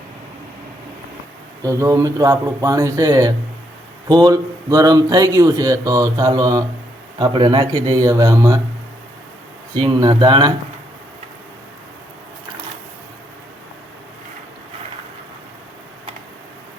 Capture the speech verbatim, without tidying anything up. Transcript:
તો જો મિત્રો, આપણું પાણી છે ફૂલ ગરમ થઈ ગયું છે, તો ચાલો આપણે નાખી દઈએ હવે આમાં સિંગના દાણા.